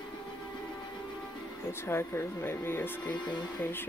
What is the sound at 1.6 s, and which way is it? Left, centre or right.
Speech, left.